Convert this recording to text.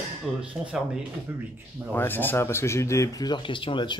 Sont fermés au public, malheureusement. Ouais, c'est ça, parce que j'ai eu plusieurs questions là-dessus.